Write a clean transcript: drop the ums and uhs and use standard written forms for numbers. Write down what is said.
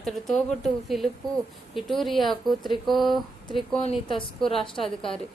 అతడి తోబుట్టువు ఫిలిప్పు ఇటూరియాకు త్రాకొనితస్కు రాష్ట్రాధికారి.